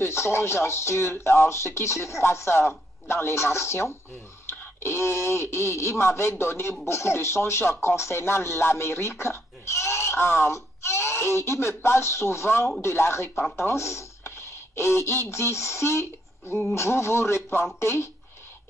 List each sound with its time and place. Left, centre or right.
0.0 s speech: left
13.3 s speech: centre
13.6 s speech: left